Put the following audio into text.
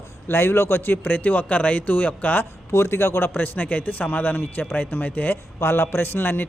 లైవ్లోకి వచ్చి ప్రతి ఒక్క రైతు యొక్క పూర్తిగా కూడా ప్రశ్నకైతే సమాధానం ఇచ్చే ప్రయత్నం అయితే వాళ్ళ ప్రశ్నలన్నీ.